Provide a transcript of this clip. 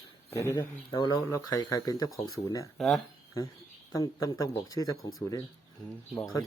เดี๋ยวเดี๋ยวแล้วใครเป็นเจ้าของศูนย์เนี่ย นะ ฮะต้องบอกชื่อเจ้าของศูนย์ด้วยนะ บอก เขา